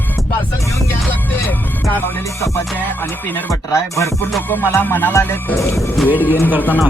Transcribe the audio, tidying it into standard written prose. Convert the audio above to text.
Parcel घेऊन घ्यायला लागते. लावलेली चपाती आहे आणि पीनट बटर आहे. भरपूर लोक मला म्हणायला आले. वेट गेन करताना.